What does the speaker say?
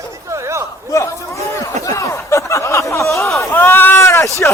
뭐야? 아, 나 씨.